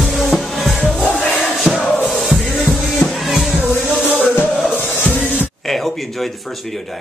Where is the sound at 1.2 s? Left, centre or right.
Left.